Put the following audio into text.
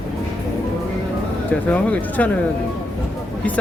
제가 생각하기에 주차는 비싸.